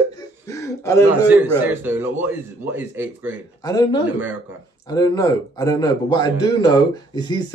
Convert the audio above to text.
I don't know, bro. Serious though, like, what is 8th grade? I don't know. In America. I don't know. But what I do know is he